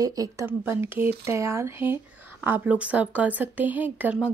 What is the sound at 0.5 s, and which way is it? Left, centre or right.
A woman's voice, right.